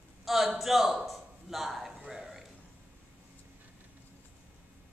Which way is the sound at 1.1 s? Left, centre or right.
Centre.